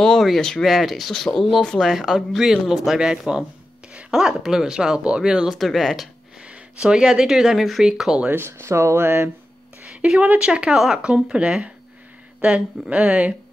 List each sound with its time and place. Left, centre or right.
0.2 s speech: centre
3.0 s speech: centre
5.5 s speech: centre
6.4 s speech: centre
7.8 s speech: centre
8.3 s speech: right
9.0 s speech: right
10.0 s speech: right